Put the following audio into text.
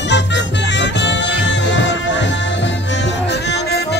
(no speech)